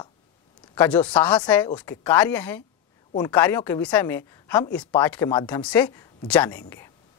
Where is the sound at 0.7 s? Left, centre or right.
Centre.